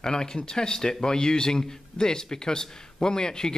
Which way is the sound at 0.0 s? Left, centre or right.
Left.